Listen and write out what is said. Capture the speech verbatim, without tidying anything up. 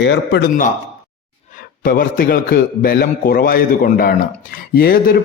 ഏർപ്പെടുന്ന പ്രവർത്തികൾക്ക് ബലം കുറവായതുകൊണ്ടാണ്. ഏതൊരു.